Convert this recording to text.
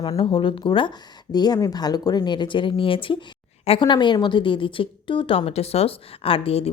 সামান্য হলুদ গুঁড়া দিয়ে আমি ভালো করে নেড়ে চেড়ে নিয়েছি। এখন আমি এর মধ্যে দিয়ে দিচ্ছি একটু টমেটো সস আর দিয়ে দিব।